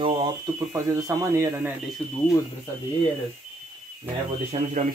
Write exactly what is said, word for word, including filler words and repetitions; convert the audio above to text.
Eu opto por fazer dessa maneira, né? Deixo duas braçadeiras, né? Vou deixando geralmente.